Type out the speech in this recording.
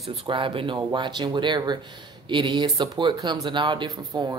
Subscribing or watching, whatever it is. Support comes in all different forms.